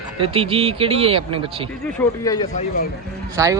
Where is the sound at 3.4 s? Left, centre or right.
Centre.